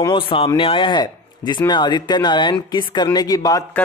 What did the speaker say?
Promo सामने आया है, जिसमें आदित्य नारायण किस करने की बात कर।